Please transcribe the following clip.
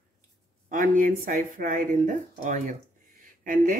Onions I fried in the oil. And then